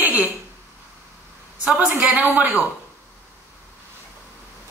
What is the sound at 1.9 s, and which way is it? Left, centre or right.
Speech, centre.